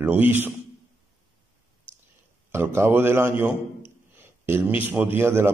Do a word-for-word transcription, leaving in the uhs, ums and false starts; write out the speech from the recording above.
Lo hizo. Al cabo del año, el mismo día de la